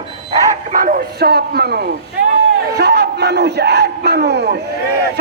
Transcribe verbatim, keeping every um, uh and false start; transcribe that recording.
এক মানুষ সব মানুষ, সব মানুষ এক মানুষ।